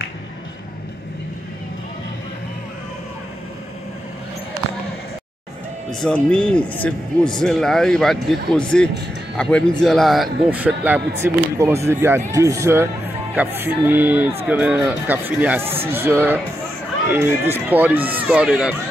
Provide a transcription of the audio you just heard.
Mezanmi, se gwo zen la, e pa de koze. Aprè midi an la, gon fèt la pou timoun ki kòmanse depi a 2 zè, k ap fini a 6 zè. E this party started at.